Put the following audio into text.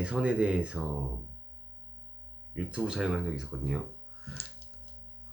대선에 대해서 유튜브 촬영을 한 적이 있었거든요.